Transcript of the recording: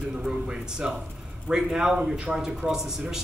The roadway itself. Right now, when you're trying to cross this intersection,